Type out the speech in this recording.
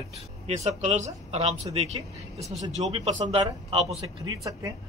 ये सब कलर्स हैं, आराम से देखिए, इसमें से जो भी पसंद आ रहा है आप उसे खरीद सकते हैं।